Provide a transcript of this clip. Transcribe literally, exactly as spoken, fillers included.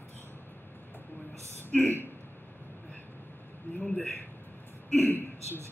と思います。日本で正直。